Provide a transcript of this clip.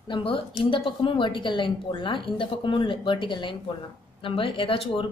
நம்ம இந்த பக்கமும் வெர்டிக்கல் லைன் போடலாம், இந்த பக்கமும் வெர்டிக்கல் லைன் போடலாம். நம்ம ஏதாச்சும் ஒரு